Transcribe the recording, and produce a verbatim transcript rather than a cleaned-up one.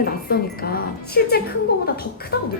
낯서니까 실제 큰 거보다 더 크다고.